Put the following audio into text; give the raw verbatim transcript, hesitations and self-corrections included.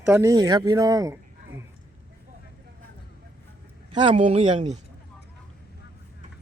ตอนนี้ครับพี่น้อง ห้าโมงหรือยังนี่